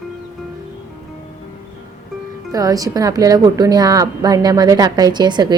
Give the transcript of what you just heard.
तर अळशी पण आपल्याला कुटून ह्या भांड्यामध्ये टाकायची आहे सगळी.